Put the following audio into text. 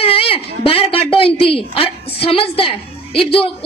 है, बाहर काटो इनती और समझता है। इब जो।